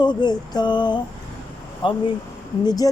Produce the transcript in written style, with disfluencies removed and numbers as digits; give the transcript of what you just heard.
আমি নিজের।